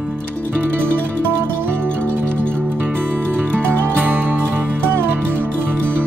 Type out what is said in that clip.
(no speech)